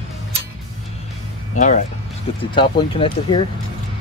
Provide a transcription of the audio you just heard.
All right, let's get the top one connected here.